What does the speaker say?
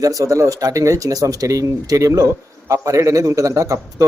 విధానసౌధలో starting అయ్యి చిన్నస్వామి స్టేడియంలో ఆ పరేడ్ అనేది ఉంటుందంట. కప్తో.